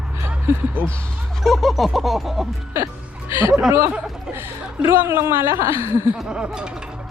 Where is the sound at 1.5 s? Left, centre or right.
Centre.